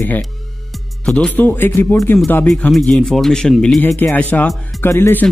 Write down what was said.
है। तो दोस्तों, एक रिपोर्ट के मुताबिक हमें ये इन्फॉर्मेशन मिली है कि आयशा का रिलेशन।